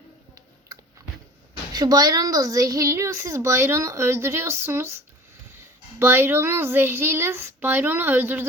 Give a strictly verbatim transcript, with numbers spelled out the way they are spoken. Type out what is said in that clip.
Şu Byron da zehirliyor. Siz Byron'u öldürüyorsunuz. Byron'un zehriyle Byron'u öldürdü.